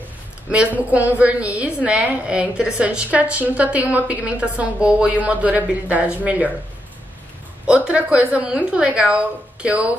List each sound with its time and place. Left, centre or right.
0.5 s a woman's voice: centre
7.6 s a woman's voice: centre